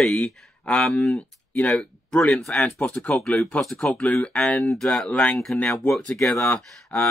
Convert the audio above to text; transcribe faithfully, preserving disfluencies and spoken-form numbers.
Um, you know, brilliant for Ange Postecoglou. Postecoglou and uh, Lang can now work together. Uh,